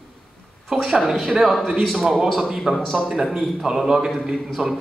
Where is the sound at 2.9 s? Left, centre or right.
Centre.